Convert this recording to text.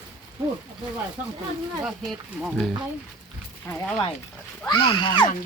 พูดเอาไปไว้ช่องคุณก็เฮ็ดหมอง ให้เอาไว้นอนห้องนั้น.